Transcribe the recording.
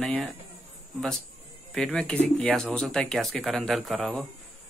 नहीं है, बस पेट में किसी गैस हो सकता है, गैस के कारण दर्द कर रहा हो।